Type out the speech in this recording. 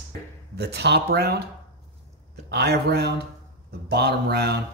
The top round, the eye of round, the bottom round.